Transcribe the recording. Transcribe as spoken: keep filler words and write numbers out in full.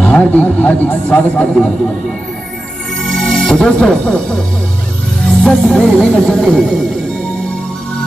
हार्दिक हार्दिक स्वागत करते हैं। तो दोस्तों, सबसे पहले लेकर चलते हैं।